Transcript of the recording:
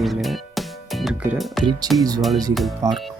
இருக்கிற Trichy zoological park.